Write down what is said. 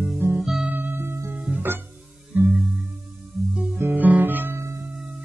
(no speech)